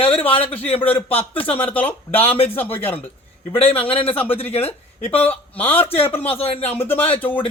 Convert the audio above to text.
ഏതൊരു വാഴ കൃഷി ചെയ്യുമ്പോഴും ഒരു 10% ഡാമേജ് സംഭവിക്കാറുണ്ട്. ഇവിടെയും അങ്ങനെ തന്നെ സംഭവിച്ചിരിക്കുകയാണ്. ഇപ്പൊ മാർച്ച് ഏപ്രിൽ മാസം അമിതമായ ചൂടിൽ.